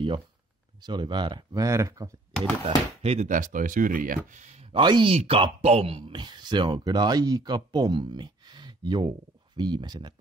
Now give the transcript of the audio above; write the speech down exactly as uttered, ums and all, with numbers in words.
Jo. Se oli väärä. Väärä kasetti. Heitetään, heitetään toi syrjään. Aika pommi. Se on kyllä aika pommi. Joo, viimeisenä.